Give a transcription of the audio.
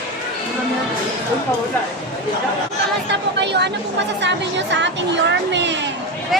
Kamusta po kayo? Ano pong masasabi niyo sa ating Yorme?